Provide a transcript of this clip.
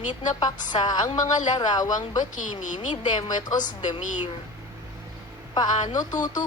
Na paksa ang mga larawang bikini ni Demet Özdemir. Paano?